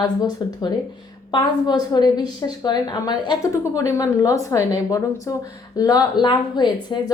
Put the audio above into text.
5 বছর ধরে। 5 বছরে বিশ্বাস করেন আমার এতটুকু পরিমাণ লস হয় নাই, বরঞ্চ লাভ হয়েছে।